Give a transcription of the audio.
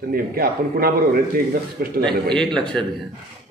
तर नेमके आपण कुणाबरोबर आहे ते एकदा स्पष्ट झालं पाहिजे. एक लक्षात घ्या.